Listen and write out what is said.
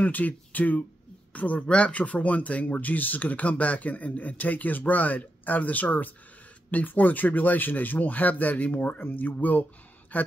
For the rapture, for one thing, where Jesus is going to come back and take his bride out of this earth before the tribulation days. You won't have that anymore, and you will have